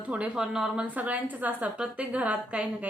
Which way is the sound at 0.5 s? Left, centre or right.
Centre.